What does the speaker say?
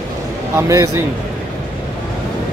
Amazing.